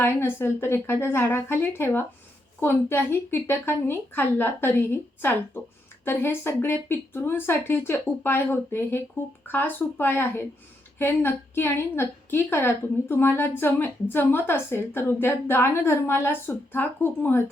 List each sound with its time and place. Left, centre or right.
0.0 s a woman's voice: left